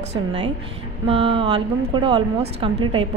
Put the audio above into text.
ఉన్నాయి. మా ఆల్బమ్ కూడా ఆల్మోస్ట్ కంప్లీట్ అయిపోతుంది.